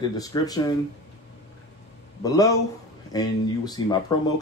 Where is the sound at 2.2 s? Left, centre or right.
Centre.